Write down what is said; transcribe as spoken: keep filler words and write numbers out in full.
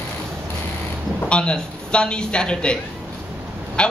On a sunny Saturday, I